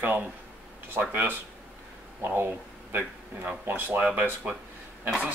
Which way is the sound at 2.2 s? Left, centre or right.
Right.